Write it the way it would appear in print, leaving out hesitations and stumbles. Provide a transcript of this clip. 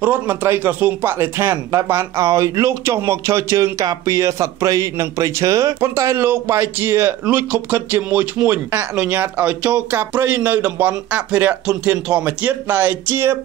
រដ្ឋមន្ត្រីក្រសួងបរិស្ថានដែលបានឲ្យលោកចុះមកឈរជើងការពារសត្វព្រៃនិងព្រៃឈើ ប៉ុន្តែលោកបែរជាលួចខុបខិតជាមួយឈ្មួញអនុញ្ញាតឲ្យចូលកាប់ព្រៃនៅតំបន់អភិរក្សធនធានធម្មជាតិដែលជា